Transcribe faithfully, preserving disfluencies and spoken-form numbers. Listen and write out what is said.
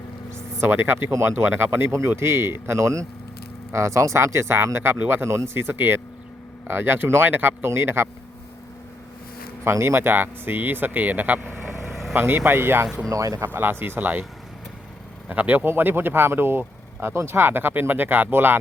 สวัสดีครับที่คมออนทัวร์นะครับวันนี้ผมอยู่ที่ถนน สองสามเจ็ดสามนะครับหรือว่าถนนศรีสะเกษ ยางชุมน้อยนะครับ ตรงนี้นะครับ ฝั่งนี้มาจากศรีสะเกษนะครับ ฝั่งนี้ไปยางชุมน้อยนะครับอาราศีสไล นะครับเดี๋ยวผมวันนี้ผมจะพามาดูเอ่อต้นชาตินะครับ เป็นบรรยากาศโบราณ